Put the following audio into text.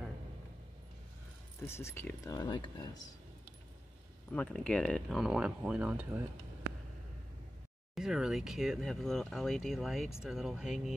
This is cute though. I like this. I'm not gonna get it. I don't know why I'm holding on to it. These are really cute. And they have little LED lights. They're little hanging.